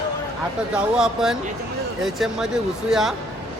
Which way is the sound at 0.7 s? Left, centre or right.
Centre.